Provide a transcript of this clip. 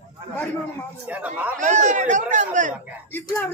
மருமகனும் மாமியாரும். மாமனார் மருமகன் எப்படா சாப்பிடுவாங்க? இப்ப.